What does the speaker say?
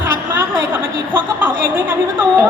ชัดมากเลยค่ะเมื่อกี้ควักกระเป๋าเองด้วยนะพี่ประตู